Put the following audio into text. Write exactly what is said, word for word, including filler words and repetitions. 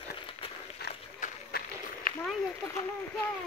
Ma, ya está.